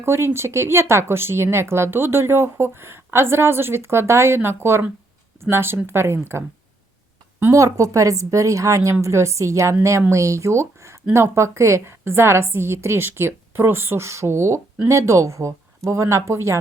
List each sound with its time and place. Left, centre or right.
0.0 s speech: right
7.5 s a woman's voice: right